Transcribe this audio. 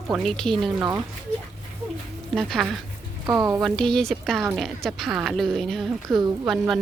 ผลอีกทีหนึ่งเนาะ นะคะ ก็วันที่ 29 เนี่ยจะผ่าเลยนะคะคือวัน